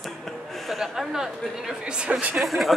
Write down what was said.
But I'm not the interview subject.